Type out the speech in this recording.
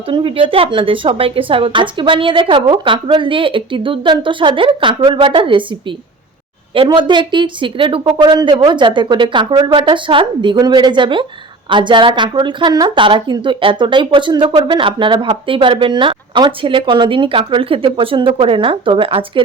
নতুন ভিডিওতে আপনাদের সবাইকে স্বাগত। আজকে বানিয়ে দেখাবো কাঁকরোল দিয়ে একটি দুর্দান্ত স্বাদের কাঁকরোল বাটার রেসিপি। এর মধ্যে একটি সিক্রেট উপকরণ দেব, যাতে করে কাঁকরোল বাটার স্বাদ দ্বিগুণ বেড়ে যাবে। আর যারা কাঁকরোল খান না তারা কিন্তু এতটাই পছন্দ করবেন আপনারা ভাবতেই পারবেন না। আমার ছেলে কোনোদিনই কাঁকরোল খেতে পছন্দ করে না, তবে আজকের